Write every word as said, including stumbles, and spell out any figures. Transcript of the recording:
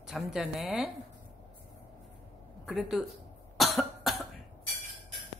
잠자네. 그래도.